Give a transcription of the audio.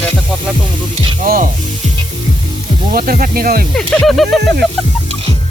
একটা কতলা টমেটো দিছে। ও, বুবতের চাটনি খাওয়াইব।